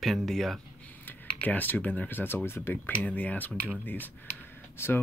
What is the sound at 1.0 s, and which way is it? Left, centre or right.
Speech, left.